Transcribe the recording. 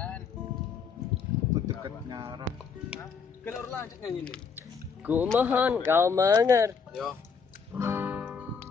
Itu deket ngarep. Kalau lanjut nyanyi ini. Ku mohon kau mengerti. Yo.